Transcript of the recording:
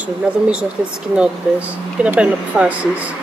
Να δομήσουν αυτές τις κοινότητες και να παίρνουν αποφάσεις.